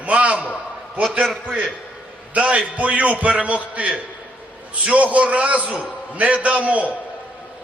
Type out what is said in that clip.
Мамо, потерпи, дай в бою перемогти. Цього разу не дамо.